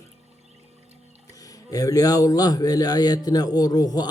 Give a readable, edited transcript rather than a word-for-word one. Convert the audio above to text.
Evliyaullah velayetine o ruhu.